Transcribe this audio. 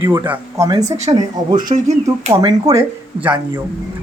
ভিডিওটা কমেন্ট সেকশানে অবশ্যই কিন্তু কমেন্ট করে জানিও।